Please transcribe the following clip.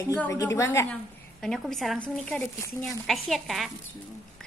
Bagi dua nggak? Ini aku bisa langsung nih, Kak, ada tisunya. Makasih ya, Kak.